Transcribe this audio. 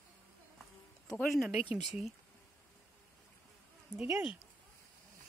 Pourquoi j'ai une abeille qui me suit? Dégage.